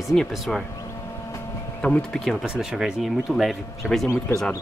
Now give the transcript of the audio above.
Pessoal, tá muito pequeno pra ser da Xavierzinha, é muito leve. O Xavierzinho é muito pesado.